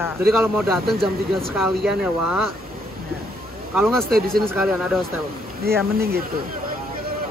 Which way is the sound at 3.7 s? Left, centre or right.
Centre.